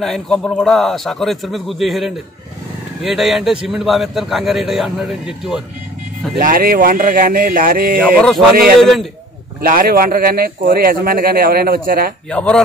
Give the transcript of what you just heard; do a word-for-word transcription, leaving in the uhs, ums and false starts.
ఆయన కొంపను కూడా సకర ఎత్తుల మీద గుద్దేశారండి. ఏటయ్యా అంటే సిమెంట్ బామెత్తాను కంగారు ఏటయ్యా అంటున్నాడు జట్టి వారు. లారీ ఓనర్ కానీ లారీ ఎవరు స్పందన లేదండి. లారీ ఓనర్ కానీ కోరి యజమాని కానీ ఎవరైనా వచ్చారా? ఎవరు?